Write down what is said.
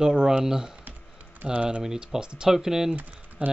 Run, and then we need to pass the token in, and